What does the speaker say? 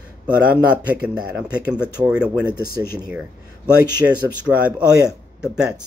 But I'm not picking that. I'm picking Vettori to win a decision here. Like, share, subscribe. Oh, yeah, the bets.